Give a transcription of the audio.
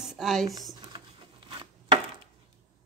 Ice.